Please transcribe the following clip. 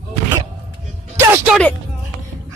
Gosh darn it!